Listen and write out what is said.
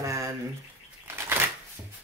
And